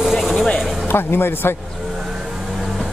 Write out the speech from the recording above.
2枚やね。はい、2枚です。はい。